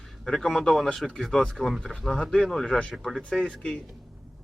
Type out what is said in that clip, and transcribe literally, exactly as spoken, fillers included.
Рекомендована швидкість двадцять кілометрів на годину, лежачий поліцейський.